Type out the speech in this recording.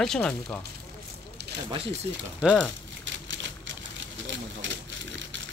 12,000원 아닙니까? 그냥 맛이 있으니까. 예. 이것만 사고.